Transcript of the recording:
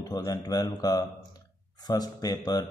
2012 का first paper.